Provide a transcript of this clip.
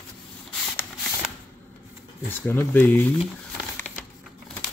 It's going to be